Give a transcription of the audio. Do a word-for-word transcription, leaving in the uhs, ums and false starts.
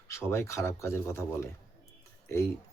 সবাই খারাপ কাজের কথা বলে। এই।